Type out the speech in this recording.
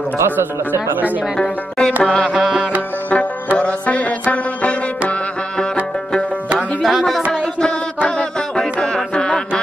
हस् हजुर, ल। हस्, धन्यवाद। दिदीजी, म तपाईँलाई एकछिनपछि कल ब्याक गर्छु ल।